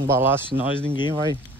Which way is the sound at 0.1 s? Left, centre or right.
Centre.